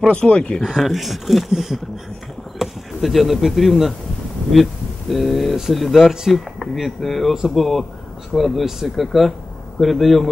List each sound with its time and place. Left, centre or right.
0.0 s speech: left
0.7 s speech: centre